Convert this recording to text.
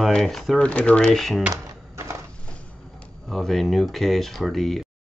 My third iteration of a new case for the